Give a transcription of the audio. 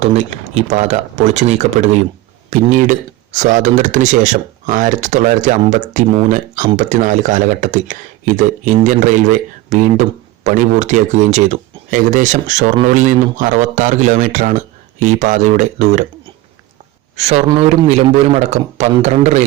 ഈ പാത പൊളിച്ചു നീക്കപ്പെടുകയും പിന്നീട് സ്വാതന്ത്ര്യത്തിന് ശേഷം 1953-54 കാലഘട്ടത്തിൽ ഇത് ഇന്ത്യൻ റെയിൽവേ വീണ്ടും പണി പൂർത്തിയാക്കുകയും ചെയ്തു. ഏകദേശം ഷൊർണൂരിൽ നിന്നും 66 കിലോമീറ്ററാണ് ഈ പാതയുടെ ദൂരം. ഷൊർണൂരും നിലമ്പൂരും അടക്കം 12 റെയിൽവേ